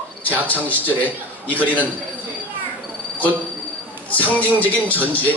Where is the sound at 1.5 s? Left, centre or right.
Left.